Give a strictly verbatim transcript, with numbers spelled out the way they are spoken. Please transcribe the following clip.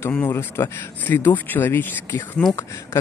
Множество следов человеческих ног.